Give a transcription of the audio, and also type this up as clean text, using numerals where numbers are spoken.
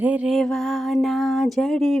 రెరెవానా జడి.